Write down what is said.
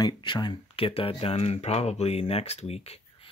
Might try and get that done probably next week.